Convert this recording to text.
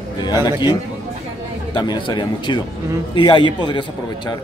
Anakin, también estaría muy chido. Y ahí podrías aprovechar.